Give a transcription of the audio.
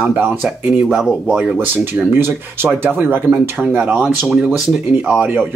Balance at any level while you're listening to your music. So I definitely recommend turning that on, so when you're listening to any audio,